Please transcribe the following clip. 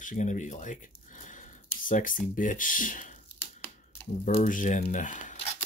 She's gonna be like sexy bitch version.